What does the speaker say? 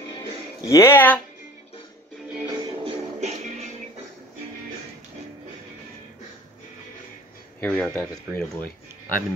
Yeah! Here we are back with Burrito Boy. I've been